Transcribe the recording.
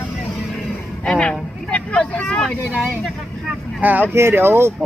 อ่า สวยๆเลย โอเคเดี๋ยว